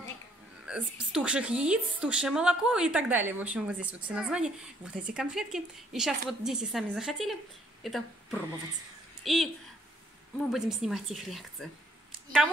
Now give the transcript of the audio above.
Стухших яиц, стухшее молоко и так далее. В общем, вот здесь вот все названия, вот эти конфетки. И сейчас вот дети сами захотели это пробовать. И мы будем снимать их реакцию. Кому